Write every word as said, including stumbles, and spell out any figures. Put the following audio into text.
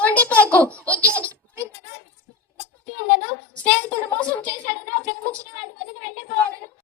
ఉండిపోకు. ఉద్యోగం పోయిందనో, దెబ్బతిందనో, స్నేహితుడు మోసం చేశాడనో, ప్రేమించిన వాడు వదిలి వెళ్ళిపోయాడనో.